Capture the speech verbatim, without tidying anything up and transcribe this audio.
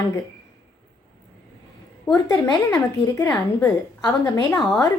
நான்கு. ஒருத்தர் மேலே நமக்கு இருக்கிற அன்பு அவங்க மேலே ஆறு.